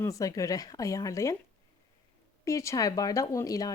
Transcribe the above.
Göre ayarlayın. Bir çay bardağı un ilave.